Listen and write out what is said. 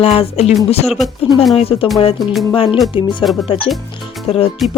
मला आज लिंबू सरबत पण बनवायचं होतं. मळ्यातून लिंब आणले होते मी सरबताचे, तर ती पण.